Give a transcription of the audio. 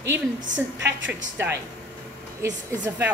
Even St. Patrick's Day is a